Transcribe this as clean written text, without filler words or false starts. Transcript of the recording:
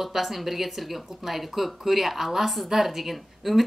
Отбасымен бірге түсірілген құлпынайды көп көре аласыздар деген үміт.